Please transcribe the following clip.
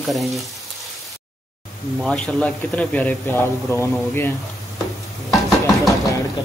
करेंगे। माशाल्लाह कितने प्यारे प्याज ब्राउन हो गए हैं। तो इसके अंदर आप ऐड कर।